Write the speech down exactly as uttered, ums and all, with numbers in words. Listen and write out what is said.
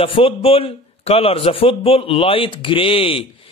Football, color the football light gray.